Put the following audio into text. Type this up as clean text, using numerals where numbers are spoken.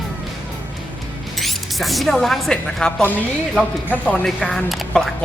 จากที่เราล้างเสร็จนะครับ ตอนนี้เราถึงขั้นตอนในการประก